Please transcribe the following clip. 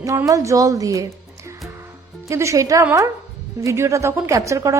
Normal জল দিয়ে, কিন্তু সেটা আমার ভিডিওটা তখন ক্যাপচার করা।